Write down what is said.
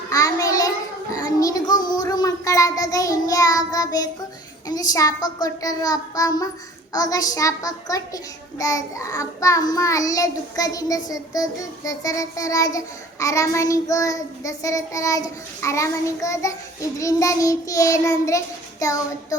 ಆಮೇಲೆ ನಿನಗೂ ಮೂರು ಮಕ್ಕಳಾದಾಗ ಹಿಂಗೆ ಆಗಬೇಕು ಎಂದು ಶಾಪ ಕೊಟ್ಟರು ಅಪ್ಪ ಅಮ್ಮ. ಅವಾಗ ಶಾಪ ಕೊಟ್ಟು ಅಪ್ಪ ಅಮ್ಮ ಅಲ್ಲೇ ದುಃಖದಿಂದ ಸತ್ತೋದು. ದಶರಥ ರಾಜ ಅರಮನೆಗೋದ. ಇದರಿಂದ ನೀತಿ ಏನಂದರೆ.